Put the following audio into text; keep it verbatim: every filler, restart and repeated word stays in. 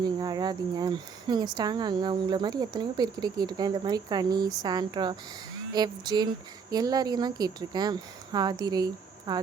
நீங்கள் அழாதீங்க, நீங்கள் ஸ்ட்ராங்காங்க. உங்களை மாதிரி எத்தனையோ பேர்கிட்ட கேட்டிருக்கேன். இந்த மாதிரி கனி, சாண்ட்ரா, எஃப்ஜென் எல்லாரையும் தான் கேட்டிருக்கேன். ஆதிரை.